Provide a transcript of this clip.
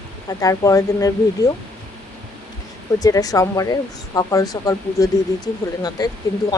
আর তারপরের দিনের ভিডিও হচ্ছে এটা সোমবারে সকাল সকাল পুজো দিয়ে দিয়েছি ভোলেনাথের, কিন্তু।